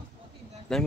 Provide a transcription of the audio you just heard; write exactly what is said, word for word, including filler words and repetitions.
Let me.